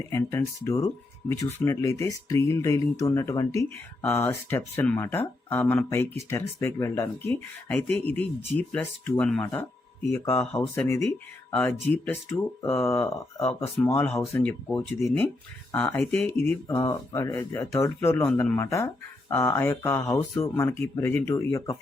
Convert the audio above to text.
Entrance door. ఇవి చూసుకున్నట్లయితే steel రైలింగ్తో ఉన్నటువంటి స్టెప్స్ అనమాట, మనం పైకి టెర్రస్ పైకి వెళ్ళడానికి. అయితే ఇది G+2 అనమాట. ఈ యొక్క హౌస్ అనేది G+2 ఒక స్మాల్ హౌస్ అని చెప్పుకోవచ్చు దీన్ని. అయితే ఇది థర్డ్ ఫ్లోర్లో ఉందన్నమాట. ఆ యొక్క హౌస్ మనకి ప్రజెంట్ ఈ యొక్క.